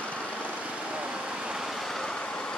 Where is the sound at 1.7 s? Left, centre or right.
Centre.